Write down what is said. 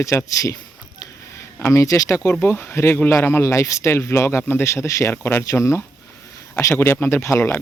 চাচ্ছি। আমি চেষ্টা করব রেগুলার আমার লাইফস্টাইল ভ্লগ আপনাদের সাথে শেয়ার করার জন্য। আশা করি আপনাদের ভালো লাগবে।